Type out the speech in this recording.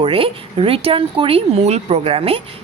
করে রিটার্ন করি মূল প্রোগ্রামে।